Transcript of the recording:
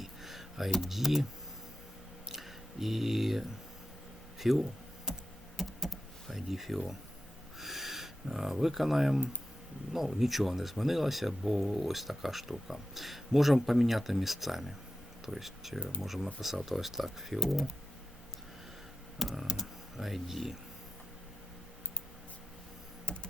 ID і FIO. ID FIO. Виконаємо. Ну, нічого не змінилося, бо ось така штука. Можемо поміняти місцями. Тобто можемо написати ось так: FIO ID.